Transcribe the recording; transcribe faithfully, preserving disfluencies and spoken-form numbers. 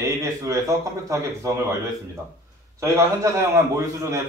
에이비에스로 해서 컴팩트하게 구성을 완료했습니다. 저희가 현재 사용한 모일 수조내.